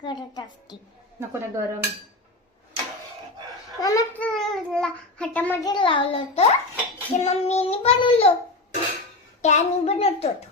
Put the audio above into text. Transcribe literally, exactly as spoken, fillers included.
करत असते. नको ना, गरम. मम्मा, तुला हातामध्ये लावलं होतं ते मम्मीने बनवलं, ते आम्ही बनवतो.